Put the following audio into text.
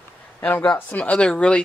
And I've got some other really